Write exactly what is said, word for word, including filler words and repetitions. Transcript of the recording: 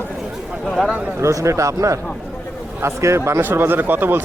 রসুন এটা আপনার? আজকে বানেশ্বর বাজারে কত বলছে?